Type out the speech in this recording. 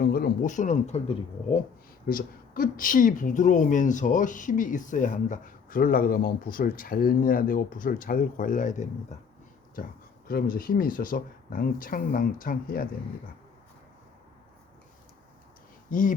거는 못 쓰는 털들이고, 그래서 끝이 부드러우면서 힘이 있어야 한다. 그러려 그러면 붓을 잘 매야 되고 붓을 잘 골라야 됩니다. 자, 그러면서 힘이 있어서 낭창낭창 해야 됩니다. 이